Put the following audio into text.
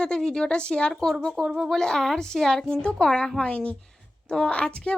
সাথে ভিডিওটা শেয়ার করব করব বলে আর শেয়ার কিন্তু করা হয়নি। তো আজকে।